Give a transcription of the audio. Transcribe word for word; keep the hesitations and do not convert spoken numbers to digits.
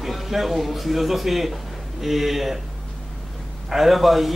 Dike û filozofê Ereba.